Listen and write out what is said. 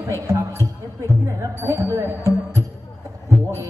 เฟกต์ครับ เอฟเฟกต์ที่ไหนแล้วเป๊ะเลย โอ้